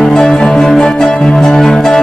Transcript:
(no speech)